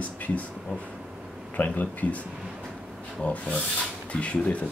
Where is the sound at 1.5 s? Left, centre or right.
Left.